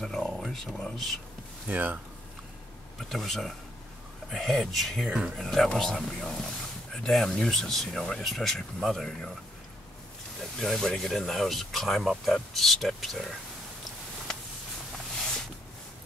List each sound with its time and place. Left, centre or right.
0.0 s a sound: centre
0.3 s speech: centre
1.7 s speech: right
3.0 s speech: centre
10.4 s speech: centre